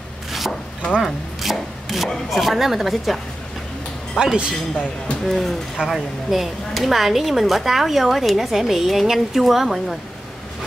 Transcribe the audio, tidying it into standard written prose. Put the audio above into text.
다가 안. 사과 넣으면 더 맛있죠? 빨리 식은다 이거. 다 가려면. Nè, nhưng mà nếu như mình bỏ táo vô thì nó sẽ bị nhanh chua á mọi người.